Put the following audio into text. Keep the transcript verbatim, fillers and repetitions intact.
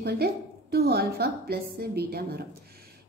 Equal to two alpha plus beta வரும்.